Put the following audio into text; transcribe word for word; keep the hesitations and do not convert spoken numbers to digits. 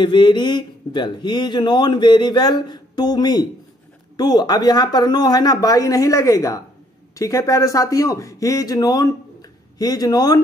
Very well, he is known very well to me, to. अब यहां पर no है ना, बाई नहीं लगेगा, ठीक है प्यारे साथियों। He is known, he is known.